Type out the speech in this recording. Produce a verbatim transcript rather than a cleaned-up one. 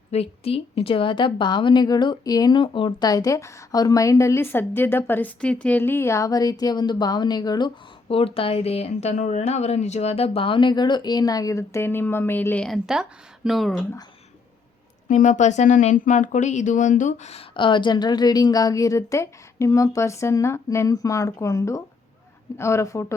ವ್ಯಕ್ತಿ ನಿಜವಾದ ಭಾವನೆಗಳು ಏನು ಓಡ್ತಾ ಇದೆ, ಅವ್ರ ಮೈಂಡಲ್ಲಿ ಸದ್ಯದ ಪರಿಸ್ಥಿತಿಯಲ್ಲಿ ಯಾವ ರೀತಿಯ ಒಂದು ಭಾವನೆಗಳು ಓಡ್ತಾ ಇದೆ ಅಂತ ನೋಡೋಣ. ಅವರ ನಿಜವಾದ ಭಾವನೆಗಳು ಏನಾಗಿರುತ್ತೆ ನಿಮ್ಮ ಮೇಲೆ ಅಂತ ನೋಡೋಣ. ನಿಮ್ಮ ಪರ್ಸನ್ನ ನೆನ್ಪು ಮಾಡ್ಕೊಳ್ಳಿ. ಇದು ಒಂದು ಜನರಲ್ ರೀಡಿಂಗ್ ಆಗಿರುತ್ತೆ. ನಿಮ್ಮ ಪರ್ಸನ್ನ ನೆನ್ಪು ಮಾಡಿಕೊಂಡು ಅವರ ಫೋಟೋ.